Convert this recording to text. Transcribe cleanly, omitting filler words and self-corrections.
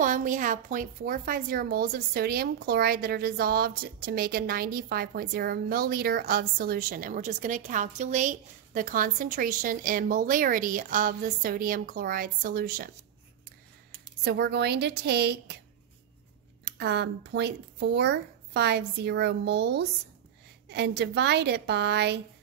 One, we have 0.450 moles of sodium chloride that are dissolved to make a 95.0 milliliter of solution. And we're just going to calculate the concentration and molarity of the sodium chloride solution. So we're going to take 0.450 moles and divide it by